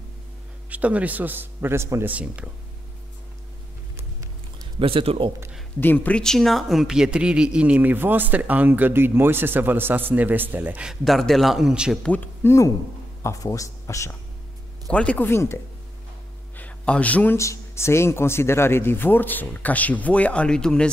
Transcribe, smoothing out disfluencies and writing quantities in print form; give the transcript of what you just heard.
Și Domnul Iisus răspunde simplu. Versetul 8. Din pricina împietririi inimii voastre a îngăduit Moise să vă lăsați nevestele, dar de la început nu a fost așa. Cu alte cuvinte, ajungi să iei în considerare divorțul ca și voia a lui Dumnezeu.